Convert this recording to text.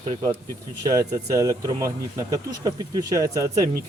Наприклад, підключається, це електромагнітна катушка підключається, а це.